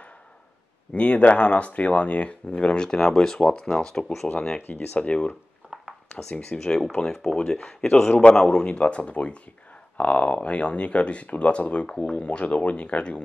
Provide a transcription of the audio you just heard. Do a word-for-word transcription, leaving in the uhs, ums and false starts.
Nie je drahá na strieľanie, neviem, že tie náboje sú lacné, ale sto kusov za nejakých desať eur. Ja si myslím, že je úplne v pohode. Je to zhruba na úrovni dvadsaťdvojky. A hej, ale nie každý si tú dvadsaťdvojku môže dovoliť, nie každý ju